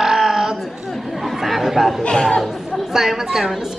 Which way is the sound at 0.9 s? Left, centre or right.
Centre.